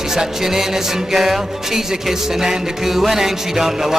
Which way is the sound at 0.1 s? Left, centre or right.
Centre.